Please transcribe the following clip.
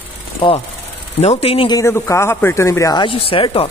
Ó, não tem ninguém dentro do carro apertando a embreagem, certo? Ó.